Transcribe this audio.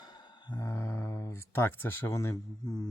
Так, це ще вони.